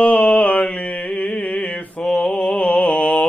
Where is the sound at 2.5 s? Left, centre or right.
Left.